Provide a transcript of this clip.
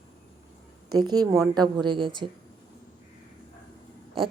দেখেই মনটা ভরে গেছে।